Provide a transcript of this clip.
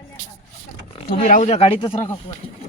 तुम्ही राहू द्या, गाडीतच राखा.